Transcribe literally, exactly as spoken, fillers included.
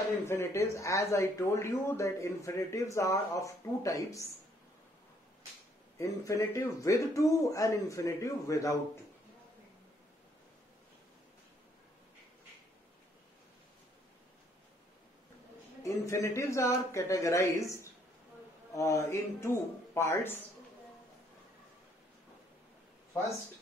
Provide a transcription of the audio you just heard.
Infinitives, as I told you that infinitives are of two types, infinitive with to and infinitive without to. Infinitives are categorized uh, in two parts. First,